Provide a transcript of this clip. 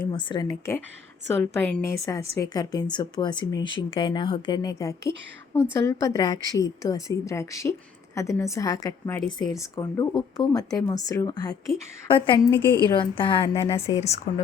ಮೊಸರನ್ನಕ್ಕೆ ಸ್ವಲ್ಪ ಎಣ್ಣೆ, ಸಾಸಿವೆ, ಕರ್ಬೇವಿನ ಸೊಪ್ಪು, ಹಸಿಮೆಣ್ಸಿನ್ಕಾಯಿನ ಒಗ್ಗರಣೆಗೆ ಹಾಕಿ, ಒಂದು ಸ್ವಲ್ಪ ದ್ರಾಕ್ಷಿ ಇತ್ತು, ಹಸಿ ದ್ರಾಕ್ಷಿ, ಅದನ್ನು ಸಹ ಕಟ್ ಮಾಡಿ ಸೇರಿಸ್ಕೊಂಡು ಉಪ್ಪು ಮತ್ತು ಮೊಸರು ಹಾಕಿ ತಣ್ಣಗೆ ಇರುವಂತಹ ಅನ್ನನ ಸೇರಿಸ್ಕೊಂಡು.